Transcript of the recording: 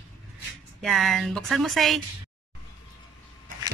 Yan, buksan mo, Say.